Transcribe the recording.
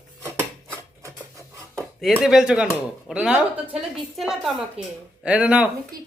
এতে ফেলছো কেন? ওটা নাও। তো ছেলে দিচ্ছে না তো আমাকে। এটা নাও। আমি কি?